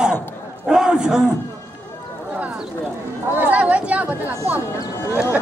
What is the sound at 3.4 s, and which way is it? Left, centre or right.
Speech, right.